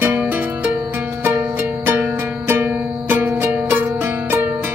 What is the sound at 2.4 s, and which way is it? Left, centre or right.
Music, right.